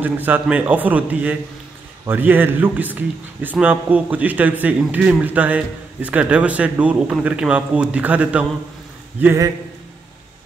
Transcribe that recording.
के साथ में ऑफर होती है। और ये है लुक इसकी। इसमें आपको कुछ इस टाइप से इंटीरियर मिलता है। इसका driver side door open करके मैं आपको दिखा देता हूँ। ये है।